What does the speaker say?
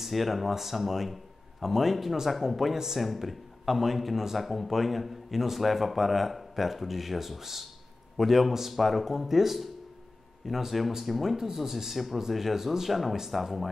Ser a nossa mãe, a mãe que nos acompanha sempre, a mãe que nos acompanha e nos leva para perto de Jesus. Olhamos para o contexto e nós vemos que muitos dos discípulos de Jesus já não estavam mais.